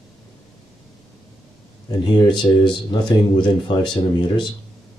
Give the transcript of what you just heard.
And here it says nothing within 5 centimeters.